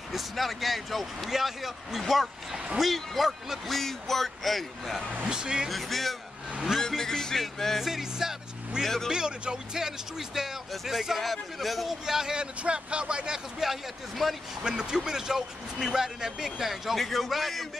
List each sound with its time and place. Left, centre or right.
0.1 s speech: centre
5.2 s speech: centre
5.7 s speech: centre
7.8 s speech: centre
8.8 s speech: centre
9.1 s speech: centre
12.1 s speech: centre
13.6 s speech: centre
14.6 s speech: centre